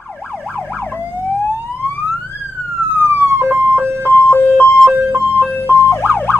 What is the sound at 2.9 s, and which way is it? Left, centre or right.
Emergency vehicle, right.